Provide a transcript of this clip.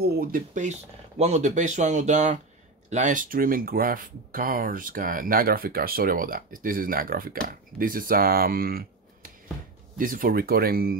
The best, one of the best one of the live streaming graphic cards, guys. Not graphic card. Sorry about that. This is not graphic card. This is for recording.